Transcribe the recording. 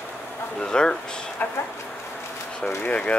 Desserts. Okay. So yeah, guys.